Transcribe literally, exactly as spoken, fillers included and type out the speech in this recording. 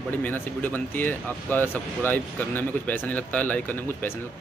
बड़ी मेहनत से वीडियो बनती है, आपका सब्सक्राइब करने में कुछ पैसा नहीं लगता है, लाइक करने में कुछ पैसा नहीं लगता।